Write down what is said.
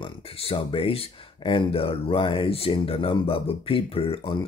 Surveys and the rise in the number of people on